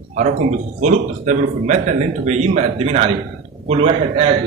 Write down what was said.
حضراتكم بتدخلوا تختبروا في المادة اللي انتوا جايين مقدمين عليها، كل واحد قاعد.